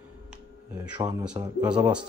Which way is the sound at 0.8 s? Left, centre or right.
Centre.